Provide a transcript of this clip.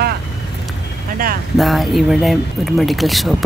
ദാ ഇവിടെ ഒരു മെഡിക്കൽ ഷോപ്പ്.